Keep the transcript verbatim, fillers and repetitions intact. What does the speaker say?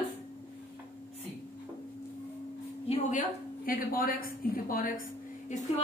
सी। ये हो गया ए के पावर एक्स, ई के पावर एक्स। इसके बाद।